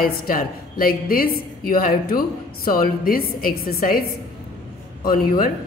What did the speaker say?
Star. Like this you have to solve this exercise on your.